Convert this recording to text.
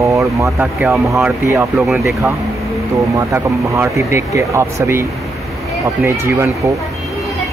और माता का महाआरती आप लोगों ने देखा, तो माता का महाआरती देख के आप सभी अपने जीवन को।